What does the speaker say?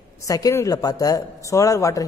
Second யூனிட்ல பார்த்த solar water.